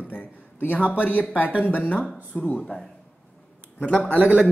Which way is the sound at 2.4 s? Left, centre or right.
Centre.